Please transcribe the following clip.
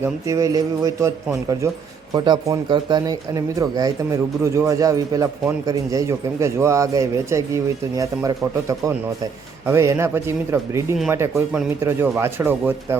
ગમતી હોય, લેવી હોય તો જ ફોન કરજો, ખોટા ફોન કરતા નહીં. અને મિત્રો, ગાય તમે રૂબરૂ જોવા જાવ એ પહેલાં ફોન કરીને જઈજો, કેમ કે જો આ ગાય વેચાઈ ગઈ હોય તો ત્યાં તમારે ખોટો ધક્કો ન થાય. હવે એના પછી મિત્રો, બ્રીડિંગ માટે કોઈ પણ મિત્ર જો વાછડો ગોતતા.